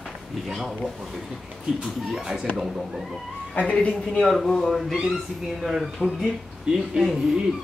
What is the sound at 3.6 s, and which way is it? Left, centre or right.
Speech, left.